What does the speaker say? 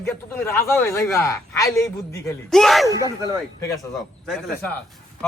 তো তুমি রাজা হয়ে যাইবা, খাইলে এই বুদ্ধি খালি। ঠিক আছে তাহলে ভাই। ঠিক আছে, যাও। যাই তাহলে।